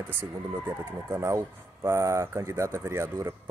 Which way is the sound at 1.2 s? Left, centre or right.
Right.